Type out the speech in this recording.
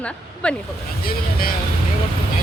ಬನ್ನಿ ಹೋಗೋಣ.